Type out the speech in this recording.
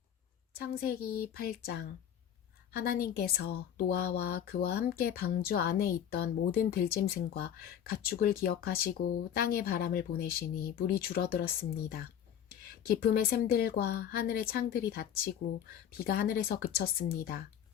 창세기 8장. 하나님께서 노아와 그와 함께 방주 안에 있던 모든 들짐승과 가축을 기억하시고 땅에 바람을 보내시니 물이 줄어들었습니다. 깊음의 샘들과 하늘의 창들이 닫히고 비가 하늘에서 그쳤습니다.